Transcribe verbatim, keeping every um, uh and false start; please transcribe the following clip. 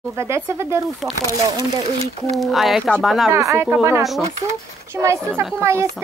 Vedeți, se vede Rusu acolo, unde îi cu Aia e cabana Rusu da, aia e cabana cu roșu. Rusu și mai sus acum este.